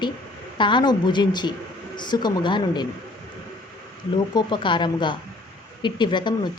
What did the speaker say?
తాను భుజించి సుఖముగా నుండెను. లోకోపకారముగా ఇట్టి వ్రతమును.